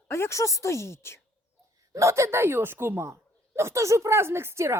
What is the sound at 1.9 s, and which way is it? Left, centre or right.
A woman's voice, right.